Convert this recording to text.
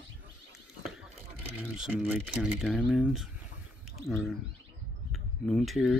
And some Lake County Diamonds or Moon Tears.